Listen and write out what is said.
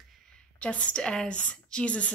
Just as Jesus'